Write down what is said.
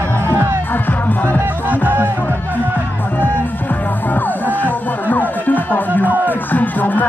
I try my best, only to find you keep on changing your mind. Not sure what I'm meant to do for you. It seems no matter.